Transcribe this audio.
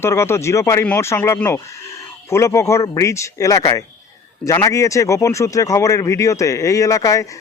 অন্তর্গত জিরোপাড়ি মোড় সংলগ্ন ফুলপুকুর ব্রিজ এলাকায়। জানা গিয়েছে, গোপন সূত্রে খবরের ভিডিওতে এই এলাকায়।